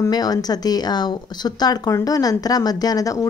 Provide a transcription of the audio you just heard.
ಒಂದು ಸತಿ ಸುತ್ತಾಡಿಕೊಂಡು ನಂತರ ಮಧ್ಯಾಹ್ನದ ಊಟ.